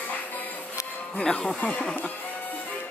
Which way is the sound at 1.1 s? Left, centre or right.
Centre.